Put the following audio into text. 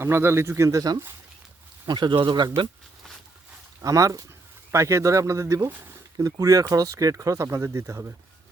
আপনারা যারা লিচু কিনতে চান আমার সাথে যোগাযোগ রাখবেন। আমার পাইকারি দরে আপনাদের দিব, কিন্তু কুরিয়ার খরচ, ক্রেডিট খরচ আপনাদের দিতে হবে।